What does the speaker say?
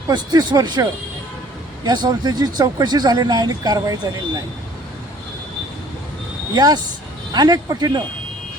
35 वर्ष या संस्थेची चौकशी झाली नाही आणि कारवाई झालेली नाही. यास अनेक पटीनं.